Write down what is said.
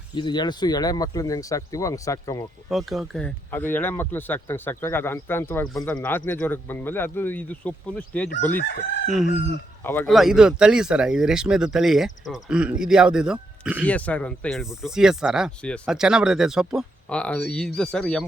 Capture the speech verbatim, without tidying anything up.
ಇದು ಎಳಸು ಎಳೆ ಮಕ್ಳನ್ನ ಹೆಂಗೆ ಸಾಕ್ತೀವೋ ಹಂಗೆ ಸಾಕ್ಕೊಂಬೇಕು. ಓಕೆ ಓಕೆ ಅದು ಎಳೆ ಮಕ್ಳು ಸಾಕ್ತಂಗೆ ಸಾಕ್ದಾಗ ಅದು ಹಂತ ಹಂತವಾಗಿ ಬಂದ ನಾಲ್ಕನೇ ಜ್ವರಕ್ಕೆ ಬಂದಮೇಲೆ ಅದು ಇದು ಸೊಪ್ಪನ್ನು ಸ್ಟೇಜ್ ಬಲಿಯುತ್ತೆ. ಹ್ಞೂ ಹ್ಞೂ ಹ್ಞೂ ಅವಾಗ ಅಲ್ಲ, ಇದು ತಳಿ ಸರ, ಇದು ರೇಷ್ಮೆದು ತಳಿ. ಹ್ಮ್. ಹ್ಮ್, ಇದು ಯಾವ್ದು ಇದು? C S R ಅಂತ ಹೇಳ್ಬಿಟ್ಟು. C S R? C S. ಅದು ಚೆನ್ನಾಗಿ ಬರ್ತೈತೆ ಅದು ಸೊಪ್ಪು? ಇದು ಸರ್ ಎಂ.